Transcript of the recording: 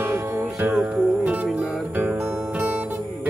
Puso ko minadu.